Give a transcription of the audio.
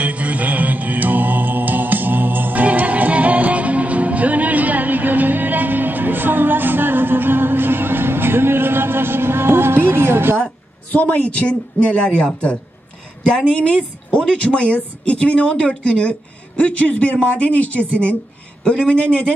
Gülen yok. Gönüller gönüle sonra sarıldılar kömürün ateşine. Bu bir yılda Soma için neler yaptı? Derneğimiz 13 Mayıs 2014 günü 301 maden işçisinin ölümüne neden